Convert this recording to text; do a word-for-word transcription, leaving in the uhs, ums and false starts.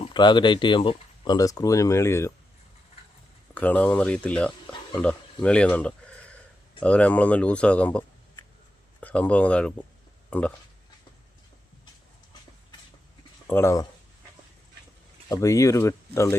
Track tight ചെയ്യുമ്പോൾ കണ്ടോ, സ്ക്രൂവിന് മേളി വരും. കാണാമെന്നറിയത്തില്ല. കണ്ടോ, മേളി വന്നുണ്ടോ? അതുപോലെ നമ്മളൊന്ന് ലൂസാക്കുമ്പോൾ സംഭവം അങ്ങ് താഴെ പോകും. കണ്ടോ, കാണാമോ? അപ്പോൾ ഈ ഒരു വെട്ട്.